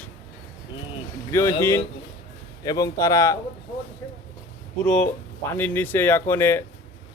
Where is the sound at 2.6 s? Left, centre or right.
Centre.